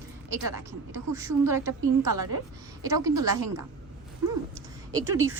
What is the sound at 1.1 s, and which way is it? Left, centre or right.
Speech, centre.